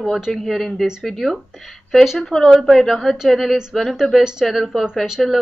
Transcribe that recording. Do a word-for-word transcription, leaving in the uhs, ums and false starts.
Watching here in this video. Fashion for All by Rahat channel is one of the best channel for fashion.